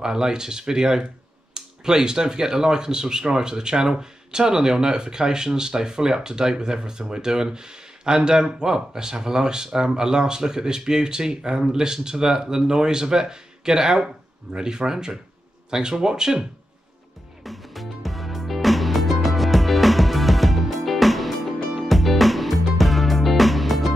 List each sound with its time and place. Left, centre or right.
0.0 s speech: centre
17.4 s music: centre